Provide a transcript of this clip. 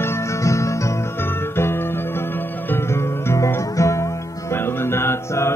Well, the nights are